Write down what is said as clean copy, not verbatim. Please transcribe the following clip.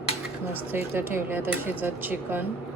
मस्त इथं ठेवले आता शिजत चिकन.